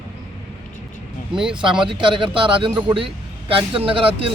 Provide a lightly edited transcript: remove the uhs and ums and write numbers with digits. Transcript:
मी सामाजिक कार्यकर्ता राजेंद्र कोडी, कांचन नगरातील.